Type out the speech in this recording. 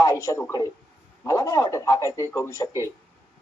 आयुष्यात उखडेल. मला नाही वाटत हा काहीतरी करू शकेल.